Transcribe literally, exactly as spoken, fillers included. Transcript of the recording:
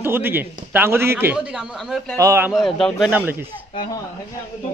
তোর দিকে তা আঙ্গো দিকে কে? ও আমার দাউদ ভাই নাম লিখিস।